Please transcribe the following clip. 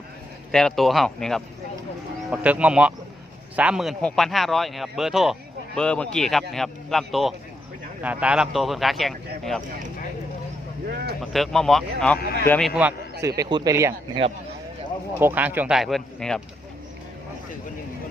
แต่ละตัวเฮานี่ครับ บักเทิกมาเหมาะ36,500นะครับเบอร์โทรเบอร์เมื่อกี้ครับนี่ครับลำโต หน้าตาลำโตเพิ่นขาแข็งนี่ครับ บักเทิกมาเหมาะเอาเพื่อมีผู้มักสื่อไปคูดไปเลี้ยงนะครับ โคกหางช่วงท้ายเพิ่นนี่ครับ